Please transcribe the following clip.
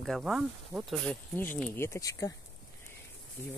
Гаван, вот уже нижняя веточка. И